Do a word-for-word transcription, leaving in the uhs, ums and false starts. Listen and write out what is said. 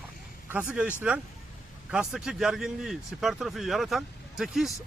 Kası geliştiren, kastaki gerginliği, hipertrofiyi yaratan sekiz.